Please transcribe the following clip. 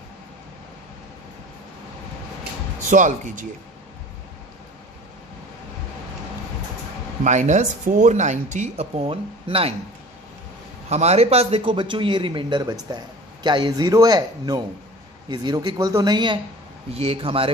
Solve कीजिए, -490/9। हमारे पास देखो बच्चों ये रिमाइंडर बचता है, क्या ये जीरो है? नो, ये जीरो के इक्वल तो नहीं है। ये एक हमारे